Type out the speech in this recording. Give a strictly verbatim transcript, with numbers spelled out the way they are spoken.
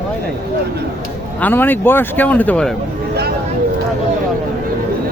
আনুমানিক বয়স কেমন হতে পারে?